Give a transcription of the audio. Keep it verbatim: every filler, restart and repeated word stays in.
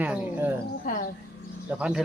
นวนี้เออ ค่ะ แต่พัน